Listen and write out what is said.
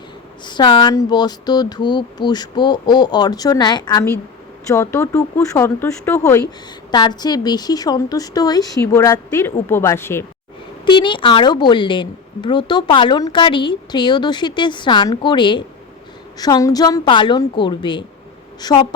স্নান, বস্ত্র, ধূপ, পুষ্প ও অর্চনায় আমি যতটুকু সন্তুষ্ট হই, তার চেয়ে বেশি সন্তুষ্ট হই শিবরাত্রির উপবাসে। তিনি আরও বললেন, ব্রত পালনকারী ত্রয়োদশীতে স্নান করে সংযম পালন করবে।